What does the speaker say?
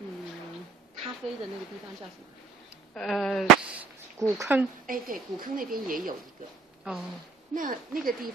咖啡的那个地方叫什么？古坑。哎，对，古坑那边也有一个。哦。那个地。